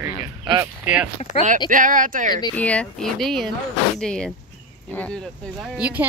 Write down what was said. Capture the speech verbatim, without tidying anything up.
There you go. Up, yeah. Up, yeah, right there. Yeah, you did. You did. You do it up through there. You can.